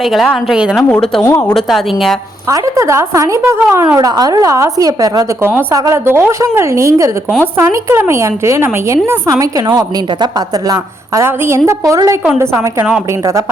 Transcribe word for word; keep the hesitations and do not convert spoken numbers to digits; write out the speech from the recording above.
ஆடைகளை அன்றைய தினம் உடுத்தவும் உடுத்தாதீங்க. அடுத்ததா சனி பகவானோட அருள் ஆசையை பெறதுக்கும் சகல தோஷங்கள் நீங்கிறதுக்கும் சனிக்கிழமை அன்று நம்ம என்ன சமைக்கணும் அப்படின்றத பார்த்துடலாம். அதாவது எந்த பொருளை கொண்டு சமைக்கணும் அப்படின்றத.